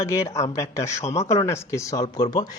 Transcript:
আমরা একটা সমাকলন আজকে সলভ করব।